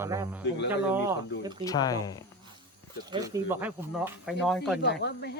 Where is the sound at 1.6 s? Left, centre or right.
Centre.